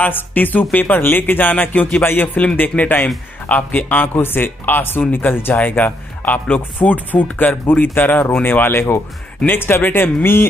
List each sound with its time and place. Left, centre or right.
0.0 s speech: left